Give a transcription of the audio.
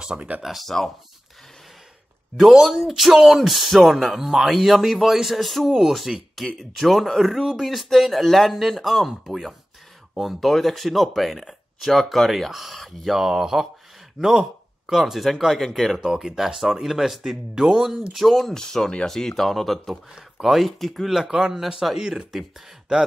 Mitä tässä on. Don Johnson, Miami Vice suosikki, John Rubinstein, lännen ampuja. On toiseksi nopein, Zakaria, jaaha. No, kansi sen kaiken kertookin. Tässä on ilmeisesti Don Johnson ja siitä on otettu kaikki kyllä kannessa irti. Tää